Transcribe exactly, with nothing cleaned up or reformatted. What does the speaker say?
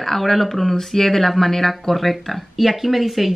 Ahora lo pronuncié de la manera correcta. Y aquí me dice: